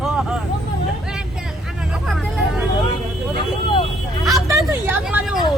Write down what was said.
আপনারা তো ইয়াং মানুষ।